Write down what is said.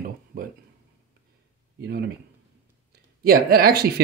But you know what I mean. Yeah, that actually feels.